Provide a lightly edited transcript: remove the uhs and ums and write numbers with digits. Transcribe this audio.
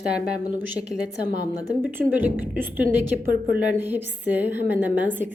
Ben bunu bu şekilde tamamladım. Bütün böyle üstündeki pırpırların hepsi hemen hemen 8.